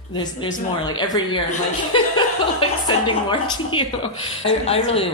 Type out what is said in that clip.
There's more, like every year I'm like sending more to you. I really